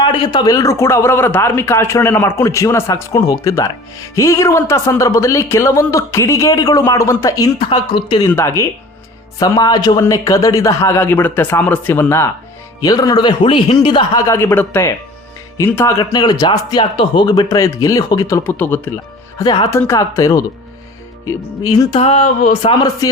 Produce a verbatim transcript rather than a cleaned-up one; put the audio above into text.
ಪಾಡಿಗೆ ತಾವೆಲ್ಲರೂ ಕೂಡ ಅವರವರ ಧಾರ್ಮಿಕ ಆಚರಣೆಯನ್ನು ಮಾಡ್ಕೊಂಡು ಜೀವನ ಸಾಗಿಸ್ಕೊಂಡು ಹೋಗ್ತಿದ್ದಾರೆ. ಹೀಗಿರುವಂಥ ಸಂದರ್ಭದಲ್ಲಿ ಕೆಲವೊಂದು ಕಿಡಿಗೇಡಿಗಳು ಮಾಡುವಂಥ ಇಂತಹ ಕೃತ್ಯದಿಂದಾಗಿ ಸಮಾಜವನ್ನೇ ಕದಡಿದ ಹಾಗಾಗಿ ಬಿಡುತ್ತೆ, ಸಾಮರಸ್ಯವನ್ನ ಎಲ್ಲರ ನಡುವೆ ಹುಳಿ ಹಿಂಡಿದ ಹಾಗಾಗಿ ಬಿಡುತ್ತೆ. ಇಂತಹ ಘಟನೆಗಳು ಜಾಸ್ತಿ ಆಗ್ತಾ ಹೋಗಿಬಿಟ್ರೆ ಇದು ಎಲ್ಲಿಗೆ ಹೋಗಿ ತಲುಪುತ್ತೋ ಗೊತ್ತಿಲ್ಲ. ಅದೇ ಆತಂಕ ಆಗ್ತಾ ಇರೋದು. ಇಂತಹ ಸಾಮರಸ್ಯ.